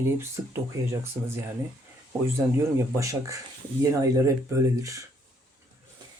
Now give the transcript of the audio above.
Eleyip sık dokuyacaksınız yani. O yüzden diyorum ya, Başak yeni ayları hep böyledir.